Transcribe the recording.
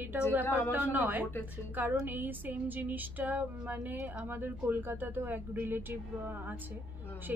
এটাও ব্যাপারটা নয়, কারণ এই সেম জিনিসটা মানে আমাদের কলকাতাতেও এক রিলেটিভ আছে।